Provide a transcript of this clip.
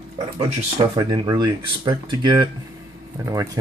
Got a bunch of stuff I didn't really expect to get. I know I can't.